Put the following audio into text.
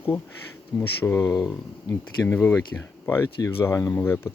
Тому що, ну, такі невеликі партії в загальному випадку.